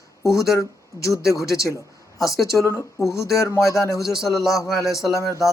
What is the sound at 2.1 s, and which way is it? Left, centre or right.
Speech, left.